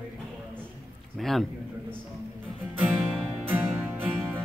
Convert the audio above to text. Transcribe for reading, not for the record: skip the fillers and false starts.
Man. You enjoyed this song.